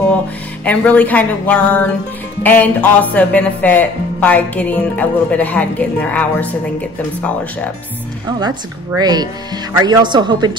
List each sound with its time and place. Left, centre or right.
0.7 s speech: centre
8.3 s a woman's voice: centre